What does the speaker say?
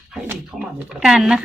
ให้มีเข้ามาในประเทศ กันนะคะ